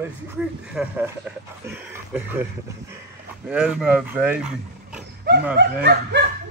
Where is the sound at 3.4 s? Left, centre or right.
Centre.